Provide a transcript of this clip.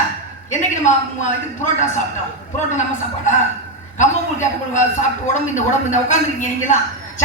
என்னைக்கு நம்ம இது புரோட்டா சாப்பிட்டோம்? புரோட்டா நம்ம சாப்பாடா? கம்மங்கூழ் கேப்பக்கூழ் சாப்பிட்டு உடம்பு இந்த உடம்பு இந்த உட்காந்துருக்கீங்க நீங்களாம்.